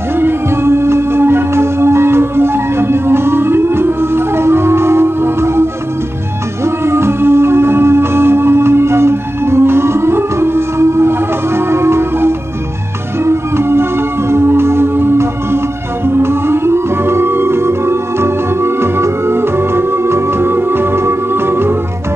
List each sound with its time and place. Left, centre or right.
0.2 s music: right